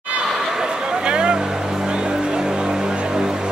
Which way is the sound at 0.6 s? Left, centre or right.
Centre.